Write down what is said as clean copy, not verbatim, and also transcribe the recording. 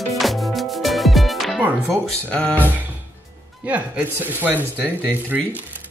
Morning, folks. Yeah, it's Wednesday, day 3.